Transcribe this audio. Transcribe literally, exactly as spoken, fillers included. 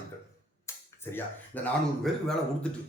சரியா? இந்த நானூறு பேருக்கு வேலை கொடுத்துட்டு.